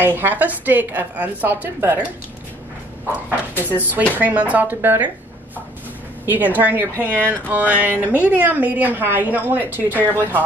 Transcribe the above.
A half a stick of unsalted butter. This is sweet cream unsalted butter. You can turn your pan on medium, medium high. You don't want it too terribly hot.